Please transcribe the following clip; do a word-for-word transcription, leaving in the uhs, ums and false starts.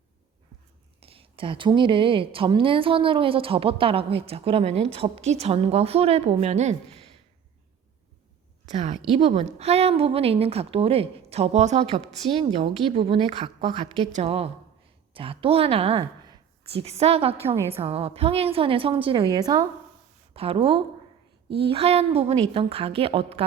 자, 종이를 접는 선으로 해서 접었다라고 했죠. 그러면은 접기 전과 후를 보면은 자, 이 부분, 하얀 부분에 있는 각도를 접어서 겹친 여기 부분의 각과 같겠죠. 자, 또 하나 직사각형에서 평행선의 성질에 의해서 바로 이 하얀 부분에 있던 각의 엇각.